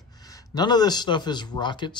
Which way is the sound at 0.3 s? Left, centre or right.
Centre.